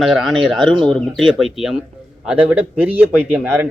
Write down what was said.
நகர் ஆணையர் அருண் ஒரு முற்றிய பைத்தியம். அதை விட பெரிய பைத்தியம் யாருன்னு